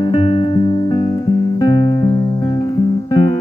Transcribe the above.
(no speech)